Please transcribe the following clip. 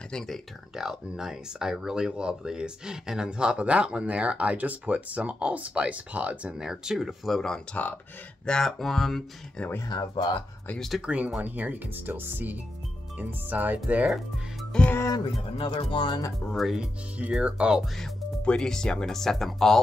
I think they turned out nice. I really love these. And on top of that one there, I just put some allspice pods in there too to float on top. That one, and then we have, I used a green one here. You can still see inside there. And we have another one right here. Oh, wait do you see? I'm gonna set them all